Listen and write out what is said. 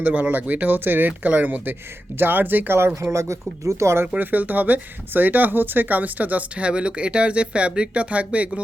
ভালো লাগবে। এটা হচ্ছে রেড কালারের মধ্যে, যার যে কালার ভালো লাগবে খুব দ্রুত অর্ডার করে ফেলতে হবে। সো এটা হচ্ছে কামিজটা, just have a look. এটার যে ফ্যাব্রিকটা থাকবে এগুলো।